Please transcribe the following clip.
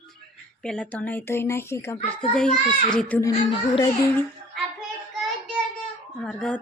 પહેલાં તો નહીં ધોઈ નાખી, કમ્પ્લીટ થઈ જાય, પછી રીતુને હુરા દેવી. અમારે.